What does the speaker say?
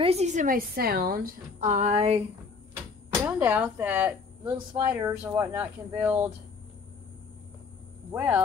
Crazy as it may sound, I found out that little spiders or whatnot can build